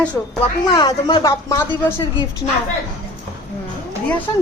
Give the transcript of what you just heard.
আসো বাপু মা, তোমার বাপ মা দিবসের গিফট নাও, দিয়ে আসেন।